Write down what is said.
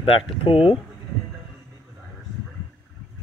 Back to pool.